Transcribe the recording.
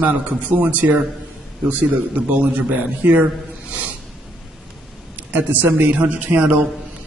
Amount of confluence here. You'll see the Bollinger Band here at the 7,800 handle.